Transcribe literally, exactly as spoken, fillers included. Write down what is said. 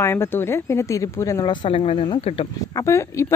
കോയമ്പത്തൂർ, പിന്നെ തിരുപ്പൂർ എന്നുള്ള സ്ഥലങ്ങളിൽ നിന്നും കിട്ടും. അപ്പോൾ ഈ